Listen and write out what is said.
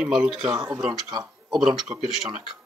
I malutka obrączka, obrączko pierścionek.